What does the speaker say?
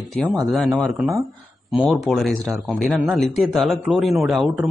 Lithium அதுதான் என்னவா இருக்குன்னா மோர் போலரைஸ்டாக இருக்கும். அப்படின்னா என்ன, லித்தியத்தால் குளோரினோட அவுட்டர்.